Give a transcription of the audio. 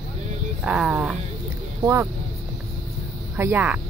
พวกขยะ